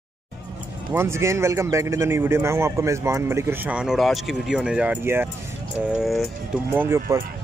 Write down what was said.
Once again welcome back to the new video. मैं हूं आपका मेज़बान मलिक रुशान और आज की वीडियो होने जा रही है दुम्बों के ऊपर।